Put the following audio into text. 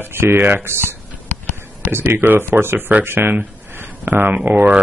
Fgx is equal to the force of friction, or